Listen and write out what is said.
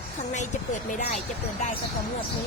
ข้างในจะเปิดไม่ได้ จะเปิดได้ก็ต่อเมื่อพรุ่ง